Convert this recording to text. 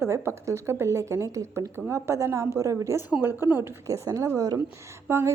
கூடவே பக்கத்தில் இருக்க பெல் ஐக்கனையும் கிளிக் பண்ணிக்கோங்க. அப்போ தான் நான் போகிற வீடியோஸ் உங்களுக்கு நோட்டிஃபிகேஷனில் வரும். வாங்க.